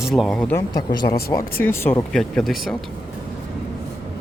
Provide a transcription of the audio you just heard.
Злагода також зараз в акції 45,50.